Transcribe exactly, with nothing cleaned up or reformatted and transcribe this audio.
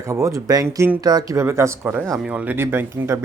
দেখাবো যে ব্যাংকিংটা কীভাবে কাজ করে। আমি অলরেডি ব্যাংকিংটা।